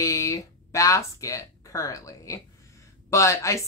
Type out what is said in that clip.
A basket currently, but I